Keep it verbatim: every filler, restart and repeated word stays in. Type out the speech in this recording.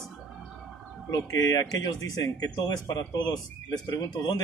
Lo que aquellos dicen, que todo es para todos, les pregunto, ¿dónde?